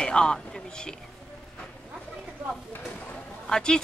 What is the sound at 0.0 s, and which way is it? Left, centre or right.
Speech, centre.